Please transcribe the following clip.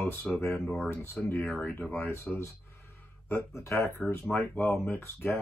Explosive and or incendiary devices, that attackers might well mix gas.